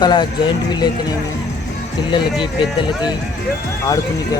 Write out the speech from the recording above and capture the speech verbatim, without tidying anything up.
అలా giant wheel అయితేనేమి పిల్లలకి పెద్దలకి ఆడుకునే.